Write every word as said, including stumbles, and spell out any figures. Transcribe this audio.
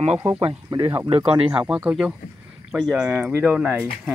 Mốt phút rồi mình đi học, đưa con đi học á cô chú. Bây giờ video này.